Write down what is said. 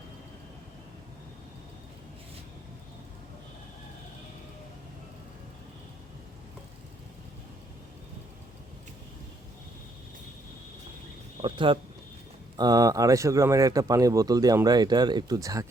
অর্থাৎ 250 গ্রামের একটা পানির বোতল দিয়ে আমরা এটার একটু ঝাঁকি।